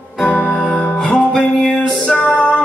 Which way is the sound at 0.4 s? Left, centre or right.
Left.